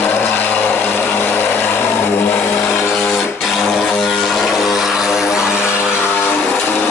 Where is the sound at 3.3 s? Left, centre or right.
Centre.